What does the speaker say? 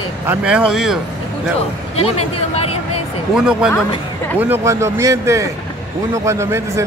A mí me ha jodido. Escuchó, ya le he mentido varias veces. Uno cuando miente se